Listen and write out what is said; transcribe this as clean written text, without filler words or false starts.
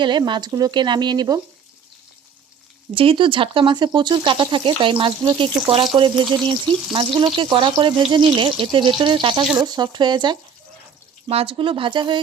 গেলে মাছগুলোকে নামিয়ে নিব। যেহেতু ঝাটকা মাছে প্রচুর কাটা থাকে, তাই মাছগুলোকে একটু কড়া করে ভেজে নিয়েছি। মাছগুলোকে কড়া করে ভেজে নিলে এতে ভেতরের কাঁটাগুলো সফট হয়ে যায়। মাছগুলো ভাজা হয়ে